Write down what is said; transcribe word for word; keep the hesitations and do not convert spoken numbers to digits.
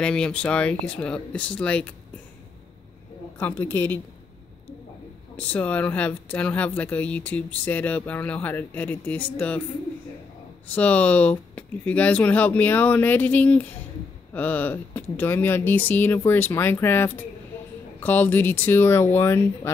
At me, I'm sorry, because this is like complicated. So I don't have I don't have like a YouTube setup. I don't know how to edit this stuff. So if you guys wanna help me out on editing, uh, join me on D C Universe, Minecraft, Call of Duty two or one. I